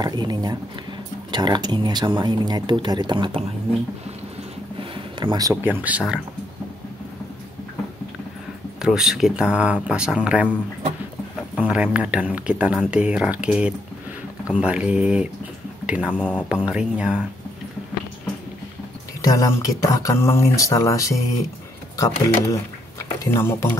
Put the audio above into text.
Ininya, jarak ini sama ininya itu dari tengah-tengah ini termasuk yang besar. Terus kita pasang rem pengeremnya dan kita nanti rakit kembali dinamo pengeringnya. Di dalam kita akan menginstalasi kabel dinamo pengering.